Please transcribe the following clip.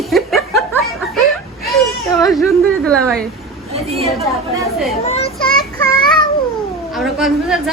আমার সুন্দরী দুলাভাই। আমরা কক্সবাজার।